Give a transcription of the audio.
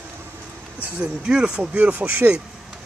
This is in beautiful, beautiful shape.